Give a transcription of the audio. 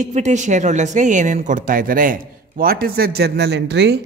Equity share ಹೋಲ್ಡರ್ಸ್ಗೆ ಏನೇನು ಕೊಡ್ತಾ ಇದ್ದಾರೆ? What is the journal entry?